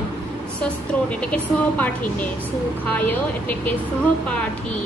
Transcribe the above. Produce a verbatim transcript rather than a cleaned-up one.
સસ્ત્રોટ એટલે કે સહપાઠીને, સુખાય એટલે કે સહપાઠી.